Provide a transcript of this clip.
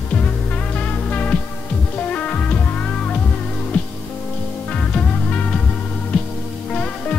(no speech)